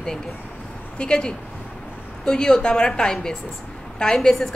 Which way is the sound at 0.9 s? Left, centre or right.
Centre.